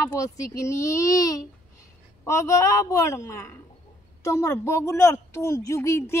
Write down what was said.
ବସିକିନି। ଓଗୋ ବଡ଼ମା, ତମର ବଗୁଲର ତୁନ୍ ଜୁଗି।